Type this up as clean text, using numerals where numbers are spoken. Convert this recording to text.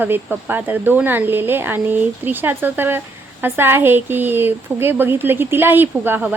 हवेत पप्पा, तर दोन आणलेले. आणि त्रिशाचं तर असं आहे की फुगे बघितलं की तिलाही फुगा हवा.